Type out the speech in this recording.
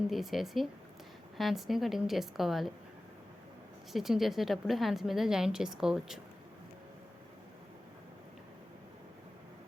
తీసేసి హ్యాండ్స్ని కటింగ్ చేసుకోవాలి. స్టిచ్చింగ్ చేసేటప్పుడు హ్యాండ్స్ మీద జాయింట్ చేసుకోవచ్చు.